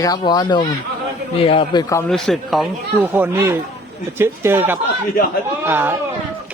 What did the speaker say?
ครับหมอหนุ่ม นี่ครับเป็นความรู้สึกของผู้คนที่ เจอกับ